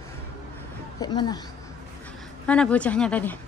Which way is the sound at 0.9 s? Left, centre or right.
Centre.